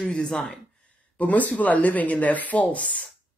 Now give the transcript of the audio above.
Design. But most people are living in their false.